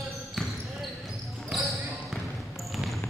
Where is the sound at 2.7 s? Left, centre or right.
Centre.